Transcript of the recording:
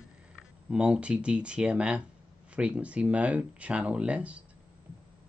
Multi-DTMF frequency mode channel list.